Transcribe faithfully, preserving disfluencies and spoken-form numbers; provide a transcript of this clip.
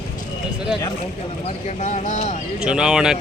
ಚುನಾವಣಾ.